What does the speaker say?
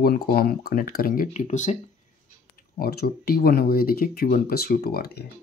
1 को हम कनेक्ट करेंगे T2 से, और जो T1 है वो ये देखिए Q1 plus Q2 बार दिया है।